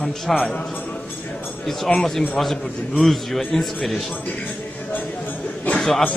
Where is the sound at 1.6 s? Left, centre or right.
Centre.